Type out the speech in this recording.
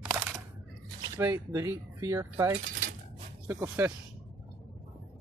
2, 3, 4, 5, stuk of 6.